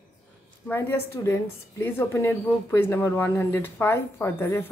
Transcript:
My dear students, please open your book page number 105 for the reference.